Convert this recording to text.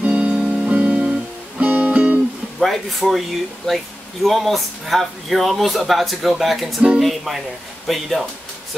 Right before you, like, you're almost about to go back into the A minor, but you don't. So.